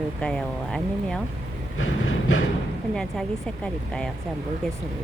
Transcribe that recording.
일까요? 아니면 그냥 자기 색깔일까요? 잘 모르겠습니다.